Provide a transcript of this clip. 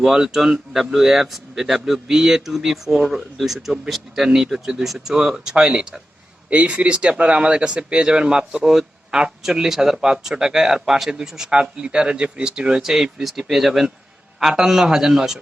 Walton WBA2B4 224 litre, NEET হচ্ছে 206 litre. এই ফ্রিজটি আপনারা আমাদের কাছে পেয়ে যাবেন মাত্র 48,500 টাকায়। আর পাশে 260 লিটারের যে ফ্রিজটি রয়েছে, এই ফ্রিজটি পেয়ে যাবেন 58,900।